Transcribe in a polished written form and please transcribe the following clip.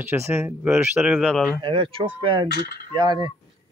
Bahçesi. Görüşlerinizi alalım. Evet, çok beğendik. Yani.